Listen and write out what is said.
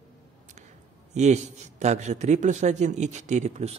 Есть также 3 плюс 1 и 4 плюс